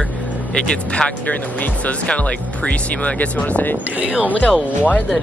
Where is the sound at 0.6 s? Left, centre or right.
Centre.